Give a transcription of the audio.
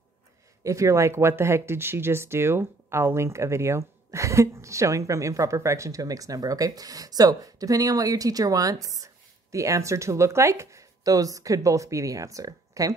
If you're like, what the heck did she just do? I'll link a video showing from improper fraction to a mixed number, okay? So depending on what your teacher wants the answer to look like, those could both be the answer, okay?